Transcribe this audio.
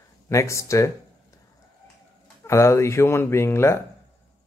Next, அதாவது human பீயிங்கில்.